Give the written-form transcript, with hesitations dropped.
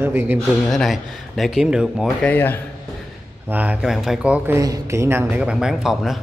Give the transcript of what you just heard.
Viên kim cương như thế này để kiếm được mỗi cái, và các bạn phải có cái kỹ năng để các bạn bán phòng đó.